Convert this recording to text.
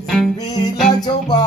Read like Joe.